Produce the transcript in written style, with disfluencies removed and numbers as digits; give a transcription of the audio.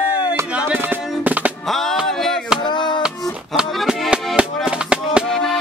Ven, alegrarás a mi corazón.